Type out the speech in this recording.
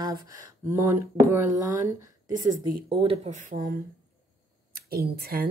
Have Mon Guerlain. This is the Eau de Parfum Intense.